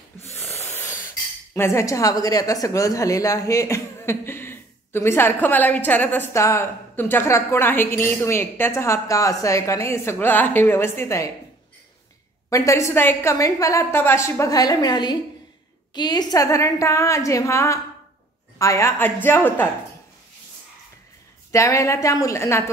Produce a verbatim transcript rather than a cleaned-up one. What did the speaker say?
माझा चहा वगैरे आता सगळं झालेलं आहे. तुम्ही सारखं मला विचारत असता तुमच्या घरात कोण आहे की नाही, तुम्ही एकट्याच आहात का, असं आहे का नाही, सगळं आहे, व्यवस्थित आहे. पण तरीसुद्धा एक कमेंट मला आत्ता अशी बघायला मिळाली की साधारणतः जेव्हा आया आज्या होतात त्यावेळेला त्या मुल नातवंडांना.